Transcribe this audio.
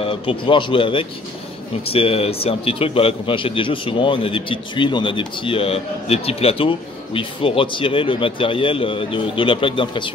Pour pouvoir jouer avec. Donc c'est un petit truc, voilà, quand on achète des jeux, souvent on a des petites tuiles, on a des petits plateaux où il faut retirer le matériel de la plaque d'impression.